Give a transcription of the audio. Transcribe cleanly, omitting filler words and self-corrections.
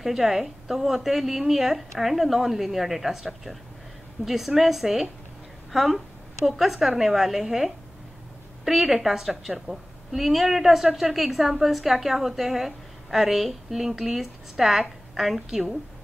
जाए तो वो होते हैं linear and non linear data structure, जिसमें से हम फोकस करने वाले हैं tree data structure को। Linear data structure के एग्जांपल्स क्या क्या होते हैं? Array, link list, stack and queue.